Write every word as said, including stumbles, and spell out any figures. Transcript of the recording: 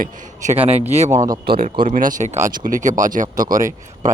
সেখানে গিয়ে বন দপ্তরের কর্মীরা সেই গাছগুলিকে বাজেয়াপ্ত করে। প্রায়।